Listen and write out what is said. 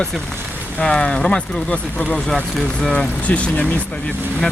Громадський рух досить продовжує акцію з очищення міста від.